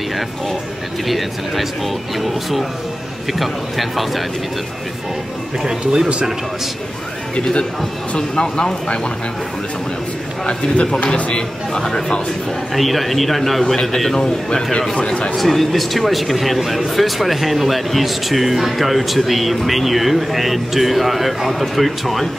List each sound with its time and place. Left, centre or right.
1.0 s speech: centre
5.6 s speech: centre
8.2 s speech: left
12.7 s speech: centre
13.7 s speech: centre
15.3 s speech: centre